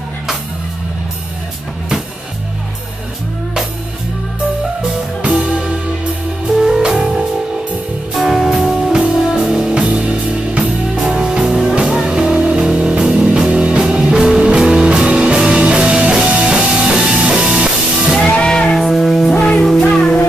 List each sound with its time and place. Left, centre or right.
5.2 s music: right
6.8 s music: centre
18.3 s music: centre
19.3 s music: left
19.6 s music: centre